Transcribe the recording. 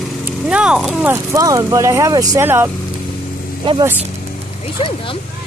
No, on my phone, but I have it set up. Are you chewing gum?